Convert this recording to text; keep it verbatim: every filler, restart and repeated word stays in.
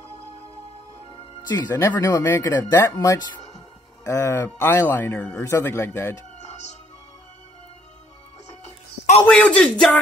Jeez, I never knew a man could have that much, uh, eyeliner or something like that. Oh, will you just die?